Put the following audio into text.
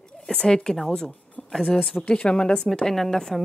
Es hält genauso. Also das ist wirklich, wenn man das miteinander vermischt.